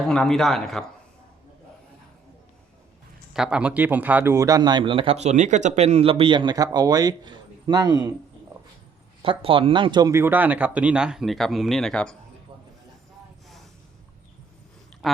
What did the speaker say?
ห้องน้ำนี้ได้นะครับ ครับเมื่อกี้ผมพาดูด้านในหมดแล้วนะครับ ส่วนนี้ก็จะเป็นระเบียงนะครับ เอาไว้ นั่ง พักผ่อนนั่งชมวิวได้นะครับ ตัวนี้นะนี่ครับมุมนี้นะครับ